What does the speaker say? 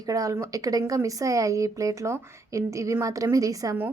ఇక్కడ ఇంకా మిస్ అయ్యాయి ఈ ప్లేట్లో, ఇవి మాత్రమే తీసాము.